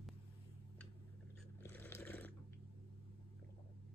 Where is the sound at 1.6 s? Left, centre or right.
Centre.